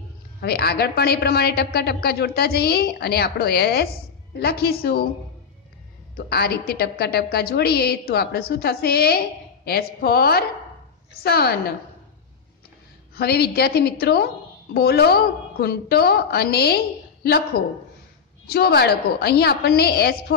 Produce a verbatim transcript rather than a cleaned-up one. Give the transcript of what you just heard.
હવે આગળ પણ એ પ્રમાણે ટપકા ટપકા જોડતા જઈએ અને આપણો એસ લખીશું. તો આ રીતે ટપકા ટપકા જોડીએ તો આપણે શું થશે? S for sun. હવે વિદ્યાર્થી મિત્રો, બોલો, ઘૂંટો અને લખો. જો બાળકો, અહીં આપણને એસ ફોર.